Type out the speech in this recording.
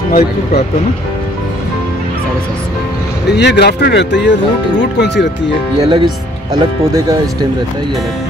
माइक्रोकार्प है ना, 750। ये ग्राफ्टेड रहता है। ये रूट कौन सी रहती है? ये अलग पौधे का स्टेम रहता है, ये अलग।